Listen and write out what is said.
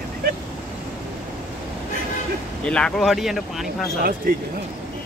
એ લાકડું હડી અને પાણી ફાસ ફાસ્ટ થઈ જાય.